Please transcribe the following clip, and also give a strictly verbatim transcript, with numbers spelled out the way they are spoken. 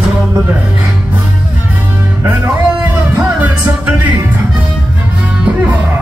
On the deck. And all the pirates of the deep.